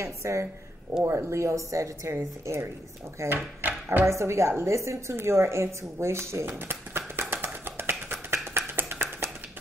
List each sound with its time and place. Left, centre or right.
0.0 s speech: right
3.3 s drawer open or close: right
4.0 s a sound: right